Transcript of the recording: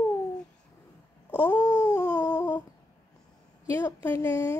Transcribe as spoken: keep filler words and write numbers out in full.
โอ้ เยอะไปแล้